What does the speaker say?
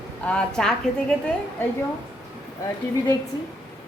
আর চা খেতে খেতে এই যে টিভি দেখছি।